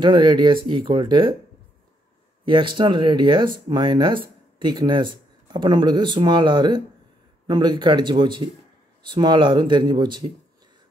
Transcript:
Internal radius equal to external radius minus thickness. அப்போ நம்மளுக்கு small ஆறு நம்மளுக்கு கிடச்சி போச்சு, ஸ்மால் ஆரும் தெரிஞ்சு போச்சு.